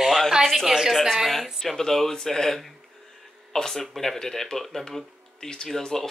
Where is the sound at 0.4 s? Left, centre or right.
Centre.